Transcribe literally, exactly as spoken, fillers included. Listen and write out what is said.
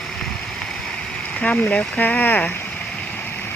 ค่ำแล้วค่ะ